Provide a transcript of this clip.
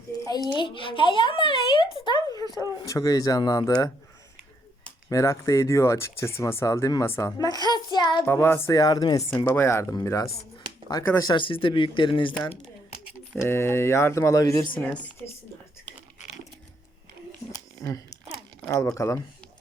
Ay, heyecanla elimi tutamıyorum. Çok heyecanlandı. Merak da ediyor açıkçası Masal, değil mi Masal? Makas yardım. Babası yardım etsin. Baba yardım biraz. Arkadaşlar, siz de büyüklerinizden yardım alabilirsiniz. Bitirsin artık. Al bakalım.